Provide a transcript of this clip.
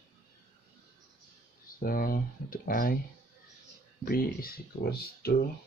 So ito ay P is equals to.